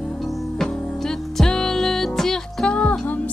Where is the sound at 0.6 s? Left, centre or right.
Centre.